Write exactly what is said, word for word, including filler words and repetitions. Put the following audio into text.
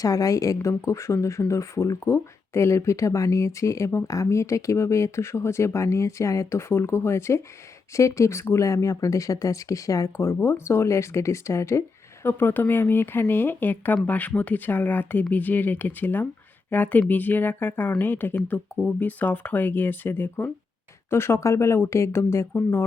ছাড়াই একদম খুব সুন্দর সুন্দর ফুলকো তেলের পিঠা বানিয়েছি এবং আমি এটা কিভাবে এত সহজে বানিয়েছি আর এত ফুলকো হয়েছে সেই টিপসগুলো আমি আপনাদের সাথে আজকে শেয়ার করব। So let's get started. তো প্রথমে আমি এখানে এক কাপ বাসমতি চাল রাতে ভিজিয়ে রেখেছিলাম। রাতে ভিজিয়ে রাখার কারণে এটা কিন্তু খুবই সফট হয়ে গিয়েছে দেখুন। তো সকালবেলা উঠে একদম দেখুন।